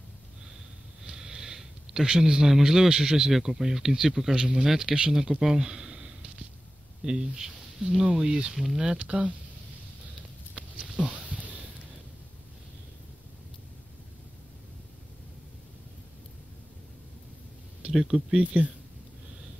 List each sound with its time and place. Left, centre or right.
1.0 s sniff: centre
2.6 s speech: centre
9.0 s speech: right
11.0 s a sound: right
17.9 s speech: centre